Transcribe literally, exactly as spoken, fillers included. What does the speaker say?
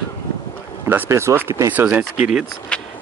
Das pessoas que têm seus entes queridos.